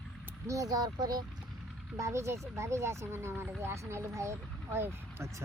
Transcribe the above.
নিয়ে যাওয়ার পরে ভাবি যে আছে, মানে আমার যে আসান আলী ভাইয়ের ওয়াইফ। আচ্ছা।